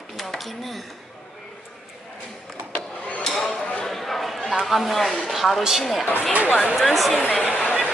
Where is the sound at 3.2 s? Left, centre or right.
Centre.